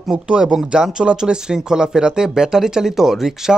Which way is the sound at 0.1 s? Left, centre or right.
Centre.